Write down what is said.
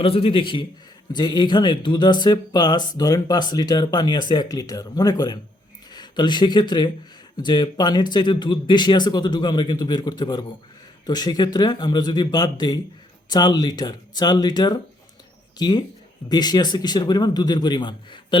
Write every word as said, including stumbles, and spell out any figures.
আমরা যদি দেখি যে এইখানে দুধ আছে পাঁচ, ধরেন পাঁচ লিটার, পানি আছে এক লিটার মনে করেন, তাহলে সেক্ষেত্রে যে পানির চাইতে দুধ বেশি আছে কতটুকু আমরা কিন্তু বের করতে পারবো। তো সেক্ষেত্রে আমরা যদি বাদ দেই চার লিটার, চার লিটার কি বেশি আছে কিসের পরিমাণ? দুধের পরিমাণ। তাহলে।